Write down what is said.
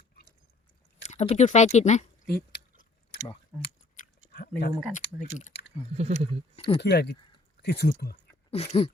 เอาไปจุดไฟติดไหม ติด บอก ไม่รู้เหมือนกันไม่เคยจุด ที่อะไรที่สุดว่ะ